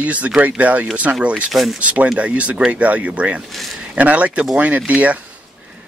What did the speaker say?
Use the Great Value. It's not really Splenda. I use the Great Value brand. And I like the Buendia.